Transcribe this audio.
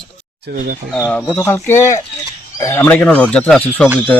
গতকালকে আমরা এখানে রথযাত্রা আছিল, সব।